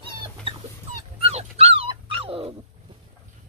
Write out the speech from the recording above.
(no speech)